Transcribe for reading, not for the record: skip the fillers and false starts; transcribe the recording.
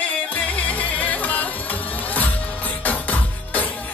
Lela.